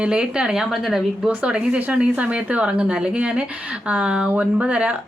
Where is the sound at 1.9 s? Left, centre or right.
Right.